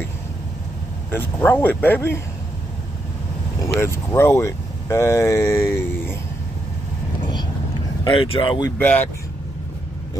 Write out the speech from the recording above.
Let's grow it, baby. Let's grow it. Hey. All right, y'all, we back.